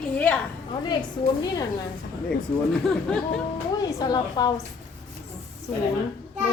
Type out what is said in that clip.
หลีอ่ะ เอาเลขศูนย์นี่นั่นน่ะ เลขศูนย์ โอ้ยซาลาเปาศูนย์